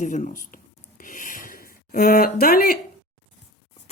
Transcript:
90. Далі.